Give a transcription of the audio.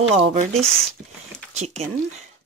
All over this chicken.